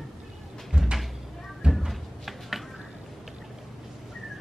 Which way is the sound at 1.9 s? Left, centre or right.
Centre.